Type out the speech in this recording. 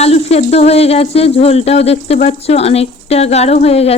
আলু সেদ্ধ হয়ে গেছে, ঝোলটাও দেখতে পাচ্ছ অনেকটা গাঢ় হয়ে গেছে।